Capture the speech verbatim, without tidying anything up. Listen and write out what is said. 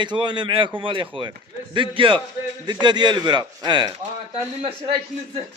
وأنا معاكم الاخوان، دقه دقه ديال البرا. آه آه اللي ما شريتش نزل.